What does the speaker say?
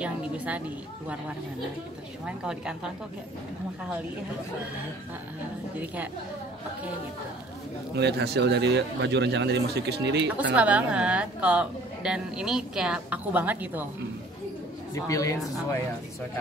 Yang bisa di luar-luar mana gitu. Cuman kalau di kantor tuh kayak pertama kali ya. Jadi kayak oke gitu. Ngelihat hasil dari baju rancangan dari Mas Yuki sendiri, aku suka banget kalau, dan ini kayak aku banget gitu. Dipilih sesuai ya, sesuai.